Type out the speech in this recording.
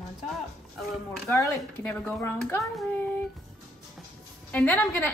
On top, a little more garlic. You can never go wrong, garlic. And then I'm gonna